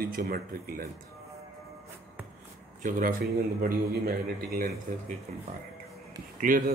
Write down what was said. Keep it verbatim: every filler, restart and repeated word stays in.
Geometric length. Geographic length बड़ी होगी magnetic length है इसके कंपैरेटिव। क्लियर?